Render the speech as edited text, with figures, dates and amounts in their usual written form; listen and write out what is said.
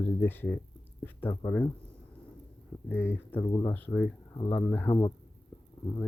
মসজিদে এসে ইফতার করে। এই ইফতারগুলো আসলে আল্লাহর নেয়ামত। মানে।